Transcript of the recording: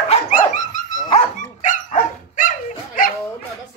لا، بس.